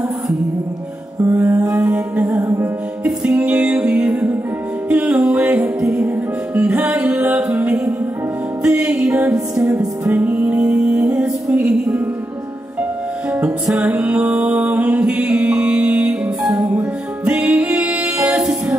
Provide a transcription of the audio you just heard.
I feel right now. If they knew you in the way I did and how you loved me, they'd understand this pain is real. No time won't heal, so this is how.